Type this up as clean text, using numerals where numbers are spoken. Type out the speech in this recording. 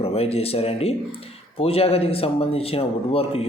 Provide చేశారండి. పూజా గదికి సంబంధించిన వుడ్ వర్క్.